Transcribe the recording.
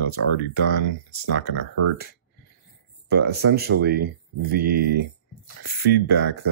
It's already done. It's not going to hurt. But essentially, the feedback that